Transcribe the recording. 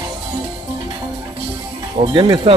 Ovdje mi je sad.